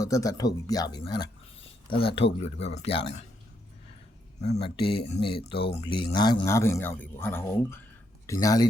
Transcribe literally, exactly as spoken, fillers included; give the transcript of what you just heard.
သက်သက်ထုတ်ပြီးပြပေးမယ်ဟုတ်လား။သက်သက်ထုတ်ပြီးတော့ဒီဘက်မှာပြလိုက်မယ်နော်။မတစ် နှစ် သုံး လေး ငါး ငါးပင်မြောက်လေးပေါ့ဟုတ်လား။ဟုတ်ဒီနားလေး။